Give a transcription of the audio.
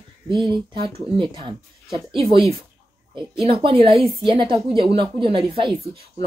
2, 3, 4, 5. Chapter hivyo hivyo. Inakuwa ni rahisi, yani hata kuja unakuja una revise.